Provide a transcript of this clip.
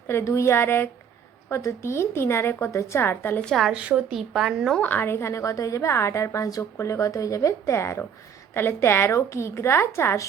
তাহলে 2 আর 1 কত 3, 3 আর 1 কত 4, তাহলে 453। আর এখানে কত হয়ে যাবে 8 আর 5 যোগ করলে কত হয়ে যাবে 13। তাহলে 13 কিগ্রা 400।